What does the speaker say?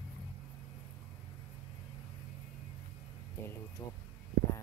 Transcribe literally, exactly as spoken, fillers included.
Để lưu chụp.